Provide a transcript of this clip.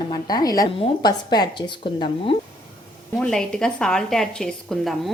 అనమాట. ఇలా పసుపు యాడ్ చేసుకుందాము. లైట్గా సాల్ట్ యాడ్ చేసుకుందాము.